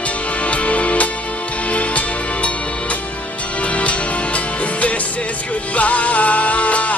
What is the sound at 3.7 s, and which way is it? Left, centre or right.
Music, left.